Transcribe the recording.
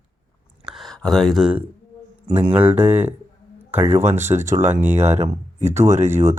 അതായത് നിങ്ങളുടെ കഴിവനുസരിച്ചുള്ള അംഗീകാരം ഇതുവരെ ജീവിതത്തിൽ.